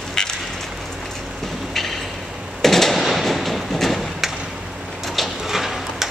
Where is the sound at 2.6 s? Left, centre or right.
Centre.